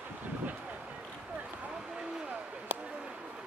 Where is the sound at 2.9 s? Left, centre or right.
Centre.